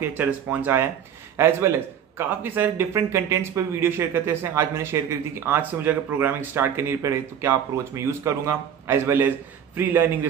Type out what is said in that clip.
अच्छा रिस्पॉन्स आया है। As well as काफ़ी सारे डिफरेंट कंटेंट्स पे वीडियो शेयर करते हैं। जैसे आज मैंने शेयर करी थी कि आज से मुझे अगर प्रोग्रामिंग स्टार्ट करनी पड़े तो क्या अप्रोच मैं यूज़ करूंगा, as well as free learning.